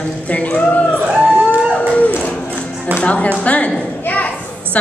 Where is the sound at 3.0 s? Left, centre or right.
Left.